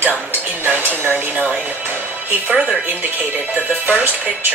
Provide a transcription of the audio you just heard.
Dumped in 1999. He further indicated that the first picture.